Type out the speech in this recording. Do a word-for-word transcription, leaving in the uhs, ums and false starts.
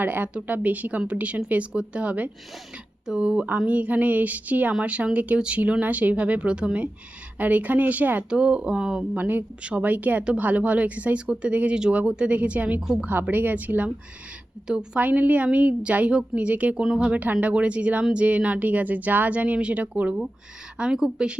আর এতটা বেশি competition face করতে হবে। তো আমি এখানে এসছি, আমার সঙ্গে কেউ ছিল না সেইভাবে প্রথমে। আর এখানে এসে এত মানে সবাইকে এত ভালো ভালো এক্সারসাইজ করতে দেখেছি, যোগা করতে দেখেছি, আমি খুব ঘাবড়ে গেছিলাম। তো ফাইনালি আমি যাই হোক নিজেকে কোনোভাবে ঠান্ডা করেছিলাম যে না ঠিক আছে, যা জানি আমি সেটা করব। আমি খুব বেশি।